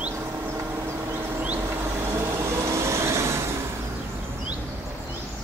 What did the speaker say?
(no speech)